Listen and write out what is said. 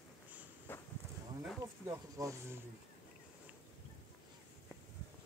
نگفتی داخل غار زندگی.